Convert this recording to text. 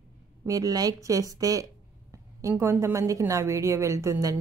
మీరు లైక్ చేస్తే ఇంకొంతమందికి నా వీడియో వెళ్తుందండి.